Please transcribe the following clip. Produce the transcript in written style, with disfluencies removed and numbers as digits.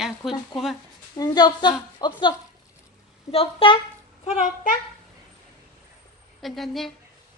야, 그만. 이제 없어. 없어. 이제 없다? 살아 없다? 끝났네.